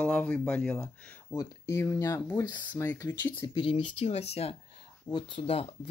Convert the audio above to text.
Головы болела. Вот. И у меня боль с моей ключицы переместилась вот сюда.